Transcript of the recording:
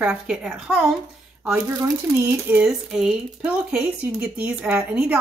Craft kit at home. All you're going to need is a pillowcase. You can get these at any